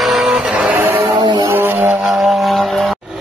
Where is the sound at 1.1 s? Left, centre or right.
Right.